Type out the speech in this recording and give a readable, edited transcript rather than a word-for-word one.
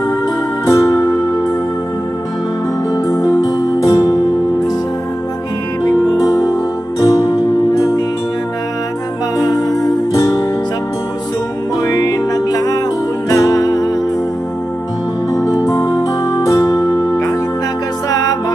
Nasaan pag-ibig mo na di niya nadarama? Sa puso mo'y naglaho na. Kahit nakasama.